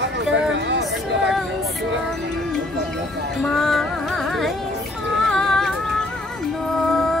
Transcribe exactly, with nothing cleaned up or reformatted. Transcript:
更相信買花。